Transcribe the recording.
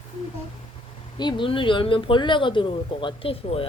근데 이 문을 열면 벌레가 들어올 것 같아, 수호야.